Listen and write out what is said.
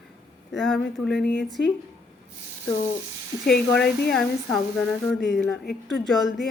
আমি তুলে নিয়েছি। তো সেই কড়াই দিয়ে আমি সাবুদানাটাও দিয়ে দিলাম। একটু জল দিয়ে।